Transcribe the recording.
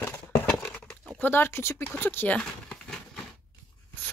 O kadar küçük bir kutu ki.